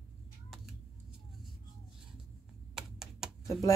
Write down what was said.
The black.